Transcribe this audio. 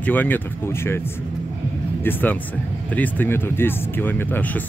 Километров получается дистанция. 300 метров, 10 километров, а 600.